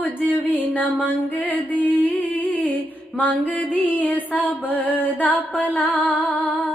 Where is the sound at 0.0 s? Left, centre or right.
Left.